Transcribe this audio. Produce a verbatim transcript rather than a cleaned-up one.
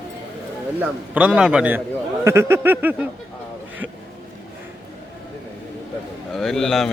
எல்லாம். பிறந்த நாள் பாட்டியா? எல்லாம்.